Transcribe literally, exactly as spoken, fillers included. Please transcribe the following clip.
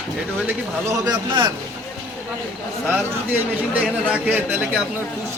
এটা হইলে কি ভালো হবে আপনার? স্যার যদি এই মেশিনটা এখানে রাখে, তাহলে কি আপনার খুশি?